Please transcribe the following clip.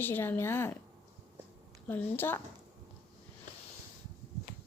주시려면 먼저.